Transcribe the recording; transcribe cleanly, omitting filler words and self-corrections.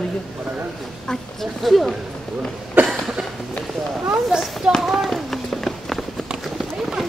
I'm starving.